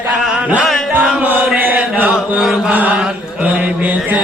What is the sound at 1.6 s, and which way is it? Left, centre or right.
Chant, right.